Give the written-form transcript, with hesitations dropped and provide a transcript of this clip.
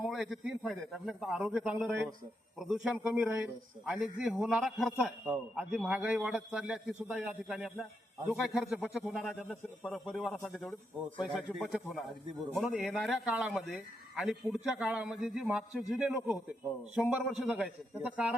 याचे तीन फायदे आहेत. आपल्या आरोग्य चांगलं राहील, हो, सर. प्रदूषण कमी राहील आणि जी होणारा खर्च आहे, आज जी महागाई वाढत चालली आहे ती सुद्धा या ठिकाणी आपल्या जो काही खर्च बचत होणार आहे, आपल्या परिवारासाठी तेवढी पैशाची बचत होणार आहे. अगदी बरोबर. म्हणून येणाऱ्या काळामध्ये आणि पुढच्या काळामध्ये जी मागचे जुने लोक होते, 100 वर्ष जगायचे, त्याचं कारण.